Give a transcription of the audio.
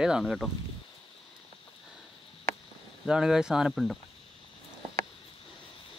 ഏതാണ് കേട്ടോ. ഇതാണ് ഗൈസ് ആനപ്പിണ്ടം.